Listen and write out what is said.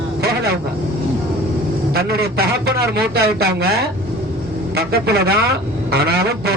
போகல. அவங்க தன்னுடைய தகப்பனார் மூத்தாயிட்டாங்க, பக்கத்துலதான், ஆனாலும்.